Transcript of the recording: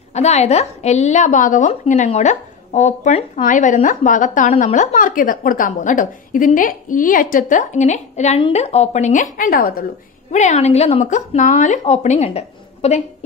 അതായത് എല്ലാ ഭാഗവും ഇങ്ങനെ അങ്ങോട്ട് ഓപ്പൺ ആയി വരുന്ന ഭാഗത്താണ് നമ്മൾ മാർക്ക് ചെയ്ത് കൊടുക്കാൻ പോകുന്നത് കേട്ടോ. ഇതിന്റെ ഈ അറ്റത്ത് ഇങ്ങനെ 2 ഓപ്പണിംഗ് ഉണ്ടാവത്തുള്ളൂ. ഇവിടെയാണെങ്കിൽ നമുക്ക് 4 ഓപ്പണിംഗ് ഉണ്ട്. അപ്പൊ ദേ.